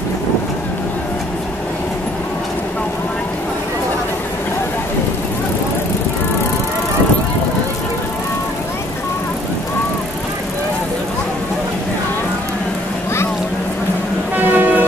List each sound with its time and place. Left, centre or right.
14.3 s music: right